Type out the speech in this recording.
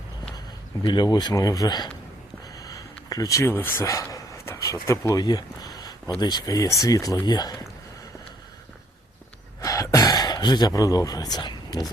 Біля 8-ї вже включили все. Так що тепло є, водичка є, світло є. Життя продовжується.